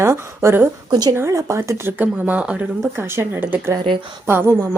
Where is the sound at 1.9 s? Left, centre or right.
Right.